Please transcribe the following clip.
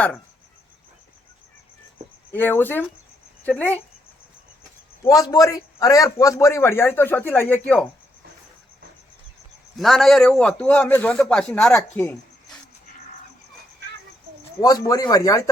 એવું છે એમ? કેટલી? પોસ બોરી? અરે યાર, પોસ બોરી વરિયાળી તો શોથી લઈએ કયો? ના ના યાર, એવું હતું હે, અમે જોઈને તો પાછી ના રાખીએ. પોસ બોરી વરિયાળી.